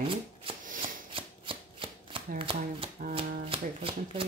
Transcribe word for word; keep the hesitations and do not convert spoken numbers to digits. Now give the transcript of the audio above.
Clarify uh, great fortune for you.